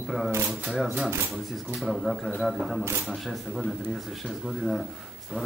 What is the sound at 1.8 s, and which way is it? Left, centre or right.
Speech, centre.